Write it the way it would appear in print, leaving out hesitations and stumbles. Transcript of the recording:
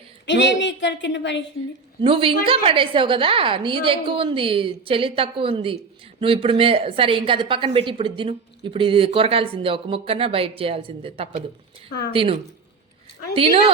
ఇదేంది ఇక్కడ కింద పడేసింది? నువ్వు ఇంకా పడేసావు కదా, నీది ఎక్కువ ఉంది, చెల్లి తక్కువ ఉంది. నువ్వు ఇప్పుడు సరే, ఇంకా అది పక్కన పెట్టి ఇప్పుడు ఇది తిను. ఇప్పుడు ఇది కొరకాల్సిందే, ఒక ముక్కన బయట చేయాల్సిందే, తప్పదు. తిను తిను.